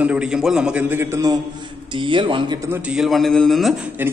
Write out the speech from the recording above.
കണ്ടുപിടിക്കുമ്പോൾ നമുക്ക് എന്ത് കിട്ടുന്നു? TL1 കിട്ടുന്നു. TL1-ൽ നിന്ന് എനിക്ക്